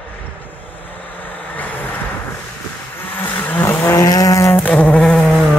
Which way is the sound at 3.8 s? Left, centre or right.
Left.